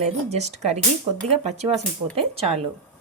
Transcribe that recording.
లేదు, జస్ట్ కడిగి కొద్దిగా పచ్చివాసన పోతే చాలు.